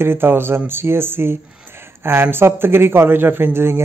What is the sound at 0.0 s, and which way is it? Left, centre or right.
A man's voice, right.